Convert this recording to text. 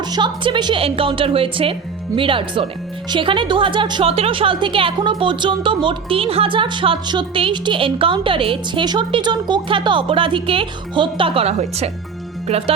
সবচেয়ে বেশি এনকাউন্টার হয়েছে মিরাট জোনে। সেখানে 2017 সাল থেকে এখনো পর্যন্ত মোট 3723টি এনকাউন্টারে 66 জন কুখ্যাত অপরাধীকে হত্যা করা হয়েছে। গ্রেফতার।